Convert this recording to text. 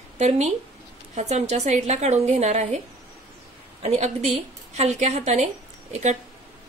तर मी हा चमचा साईडला काढून घेणार आहे आणि अगदी हलक्या हाताने एका